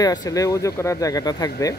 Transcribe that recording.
আসলে ওজু করার জায়গাটা থাকবে।